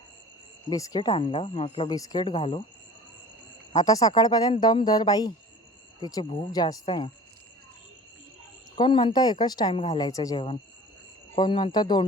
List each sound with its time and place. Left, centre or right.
0.7 s speech: centre
3.7 s speech: centre
8.7 s speech: centre